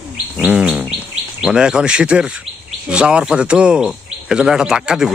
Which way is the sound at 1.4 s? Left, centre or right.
Centre.